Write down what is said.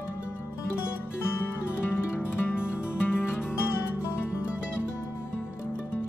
(no speech)